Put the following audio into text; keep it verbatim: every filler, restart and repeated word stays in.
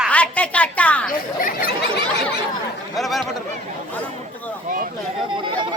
அட்டை காட்டா. வேற வேற போட்டு.